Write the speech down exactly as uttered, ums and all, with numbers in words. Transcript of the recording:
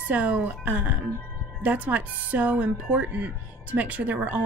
So um, that's why it's so important to make sure that we're all